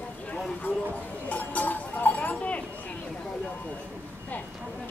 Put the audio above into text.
Oare tora, în calea apostolului.